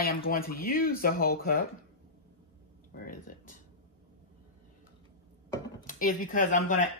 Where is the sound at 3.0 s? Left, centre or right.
Left.